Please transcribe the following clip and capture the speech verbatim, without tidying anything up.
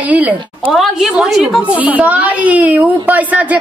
ओ ये भौजी का सही उ पैसा जे।